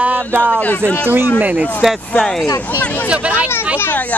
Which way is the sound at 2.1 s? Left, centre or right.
Centre.